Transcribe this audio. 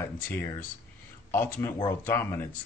And tears. Ultimate world dominance.